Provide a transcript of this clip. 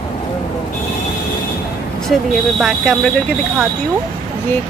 चलिए मैं back camera करके दिखाती हूँ। ये।